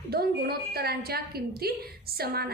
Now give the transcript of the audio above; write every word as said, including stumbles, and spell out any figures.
दोन गुणोत्तरांच्या किमती समान.